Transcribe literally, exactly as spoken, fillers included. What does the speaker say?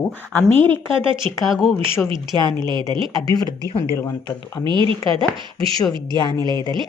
ಅಮೇರಿಕಾದ ಚಿಕಾಗೋ ವಿಶ್ವವಿದ್ಯಾನಿಲಯದಲ್ಲಿ ಅಭಿವೃದ್ಧಿ ಹೊಂದಿರುವಂಥದ್ದು. ಅಮೇರಿಕಾದ ವಿಶ್ವವಿದ್ಯಾನಿಲಯದಲ್ಲಿ.